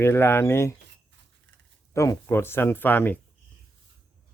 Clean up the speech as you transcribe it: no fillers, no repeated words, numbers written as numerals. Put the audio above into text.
เวลานี้ ต้มกรดซัลฟามิก